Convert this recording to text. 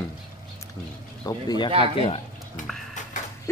ตบด้วยยาฆ่าเชื้อ